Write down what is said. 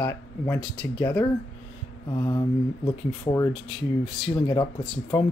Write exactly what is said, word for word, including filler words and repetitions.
That went together. Um, looking forward to sealing it up with some foam.